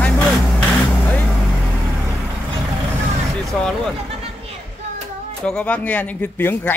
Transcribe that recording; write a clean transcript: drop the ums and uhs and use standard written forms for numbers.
20. Đấy. Xì xò luôn. Cho các bác nghe những cái tiếng gáy.